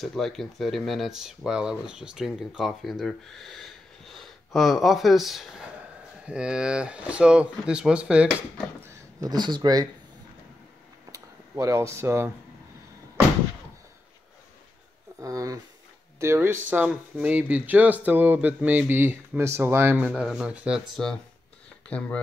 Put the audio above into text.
It like in 30 minutes while I was just drinking coffee in their office. So this was fixed. So this is great. What else? There is some, maybe just a little bit, maybe misalignment. I don't know if that's camera.